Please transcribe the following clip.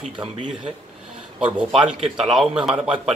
गंभीर है और भोपाल के तालाब में हमारे पास।